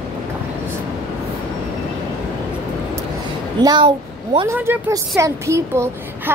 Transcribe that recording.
Now, 100% people